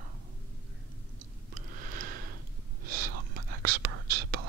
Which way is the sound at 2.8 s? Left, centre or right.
Right.